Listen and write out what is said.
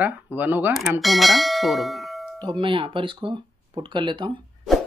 1 होगा, M2 हमारा 4 होगा। तो अब मैं यहाँ पर इसको पुट कर लेता हूँ।